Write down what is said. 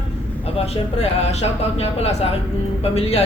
Aba, syempre, shoutout nga pala sa aking pamilya.